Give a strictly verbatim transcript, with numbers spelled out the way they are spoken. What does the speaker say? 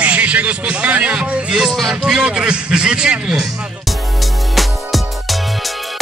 Dzisiejszego spotkania jest pan Piotr Rzucidło.